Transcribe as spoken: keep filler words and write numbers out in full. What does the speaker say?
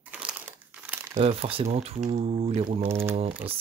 Euh, forcément, tous les roulements.